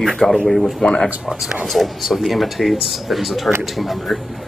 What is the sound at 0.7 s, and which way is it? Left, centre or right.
Speech, left.